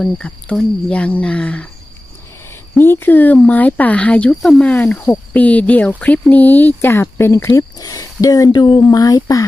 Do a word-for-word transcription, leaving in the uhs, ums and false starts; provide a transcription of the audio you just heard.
กับต้นยางนา นี่คือไม้ป่าอายุประมาณหกปีเดี๋ยวคลิปนี้จะเป็นคลิปเดินดูไม้ป่า